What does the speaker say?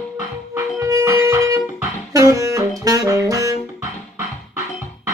(no speech)